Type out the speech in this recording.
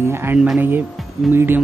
है। एंड मैंने ये मीडियम।